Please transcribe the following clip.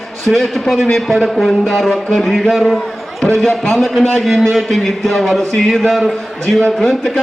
ಶ್ರೇಷ್ಠ ಪದವಿ ಪಡ್ಕೊಂಡ ಒಕ್ಕಲಿಗರು, ಪ್ರಜಾಪಾಲಕನಾಗಿ ಮೇಟಿ ವಿದ್ಯಾ ವಲಸಿದರು. ಜೀವ ಗ್ರಂಥಕ.